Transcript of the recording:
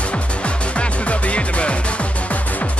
Masters of the universe.